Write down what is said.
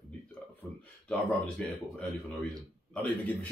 I'd rather just be at the airport early for no reason. I don't even give a shit.